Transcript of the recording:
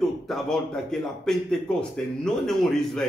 Talvolta che la Pentecoste non è un risveglio.